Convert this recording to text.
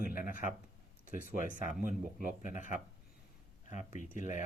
แล้วนะครับ สวยๆ30,000บวกลบแล้วนะครับ 5 ปีที่แล้ว